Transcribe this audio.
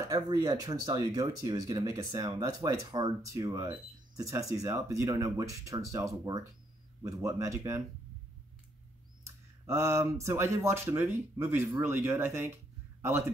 Every turnstile you go to is going to make a sound. That's why it's hard to test these out, but you don't know which turnstiles will work with what MagicBand. So I did watch the movie. The movie's really good, I think. I like the